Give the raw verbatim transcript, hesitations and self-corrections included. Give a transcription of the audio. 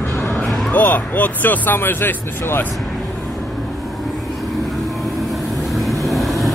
О, вот все, самая жесть началась.